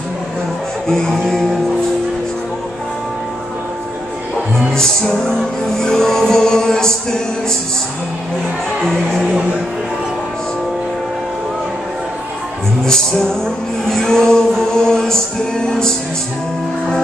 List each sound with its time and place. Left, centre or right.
0.8 s music: centre
4.6 s music: centre
8.8 s speech: centre
9.3 s music: right
12.8 s music: centre